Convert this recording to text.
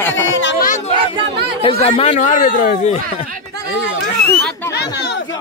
Esa mano, árbitro, decía.